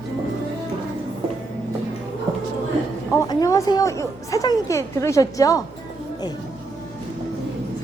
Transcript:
안녕하세요. 사장님께 들으셨죠? 네.